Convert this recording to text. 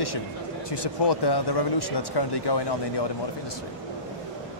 To support the revolution that's currently going on in the automotive industry.